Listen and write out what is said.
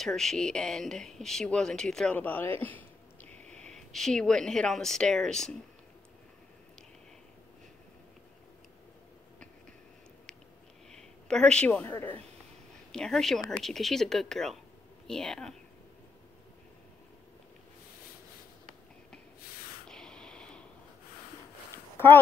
Hershey, and she wasn't too thrilled about it. She went and hid on the stairs. But Hershey won't hurt her. Yeah, Hershey won't hurt you because she's a good girl. Yeah. Carl.